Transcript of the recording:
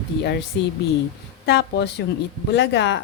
MTRCB. Tapos yung Eat Bulaga,